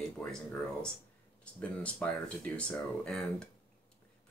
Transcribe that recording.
Boys and girls. Just been inspired to do so. And